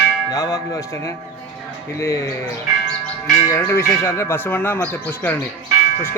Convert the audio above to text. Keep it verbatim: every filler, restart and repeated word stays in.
ಯಾವಾಗಲೂ ಅಷ್ಟೇ. ಇಲ್ಲಿ ಈ ಎರಡು ವಿಶೇಷ ಅಂದರೆ ಬಸವಣ್ಣ ಮತ್ತು ಪುಷ್ಕರಣಿ. ಪುಷ್ಕ.